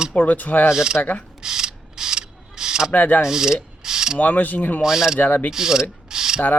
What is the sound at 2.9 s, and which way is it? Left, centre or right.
Speech, left.